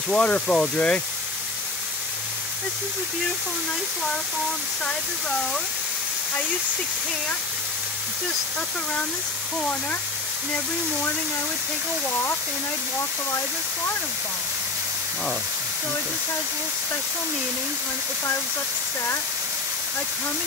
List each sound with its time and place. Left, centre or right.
0.1 s speech: left
9.6 s speech: left